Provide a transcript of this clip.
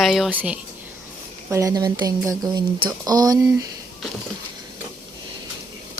Tayo kasi wala naman tayong gagawin doon.